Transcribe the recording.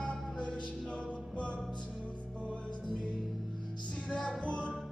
Place, you know the Bucktooth boys meet. See that wood.